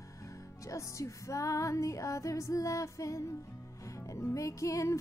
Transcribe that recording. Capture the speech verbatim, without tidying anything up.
just to find the others laughing and making.